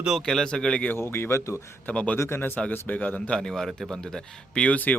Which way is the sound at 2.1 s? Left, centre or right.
Left.